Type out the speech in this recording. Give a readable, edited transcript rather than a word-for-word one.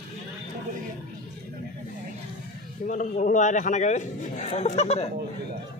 ইমান বল দেখা নাগে।